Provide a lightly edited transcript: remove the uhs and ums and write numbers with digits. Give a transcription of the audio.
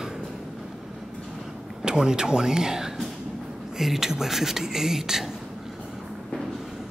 2020, 82 by 58.